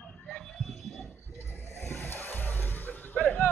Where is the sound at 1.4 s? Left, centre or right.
Left.